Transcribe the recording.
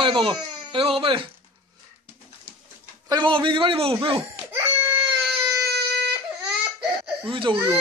빨리 먹어. 빨리 먹어, 빨리. 빨리 먹어, 민기 빨리 먹어, 매워. 우유죠, 우유.